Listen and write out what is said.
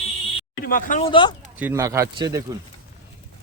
মাখানো তো। চিনমা খাচ্ছে দেখুন।